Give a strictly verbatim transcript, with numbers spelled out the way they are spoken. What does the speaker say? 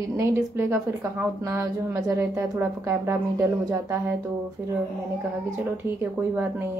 नई डिस्प्ले का फिर कहाँ उतना जो है मज़ा रहता है, थोड़ा कैमरा में डल हो जाता है। तो फिर मैंने कहा कि चलो ठीक है, कोई बात नहीं।